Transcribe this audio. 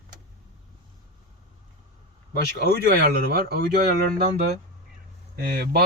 Başka audio ayarları var. Audio ayarlarından da